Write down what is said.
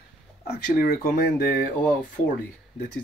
I actually recommend the OR40, that